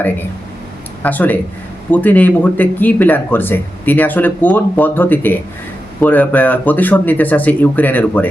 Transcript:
পারেনি। আসলে পুতিন এই মুহূর্তে কি প্ল্যান করছে, তিনি আসলে কোন পদ্ধতিতে প্রতিশোধ নিতে চাচ্ছে ইউক্রেনের উপরে?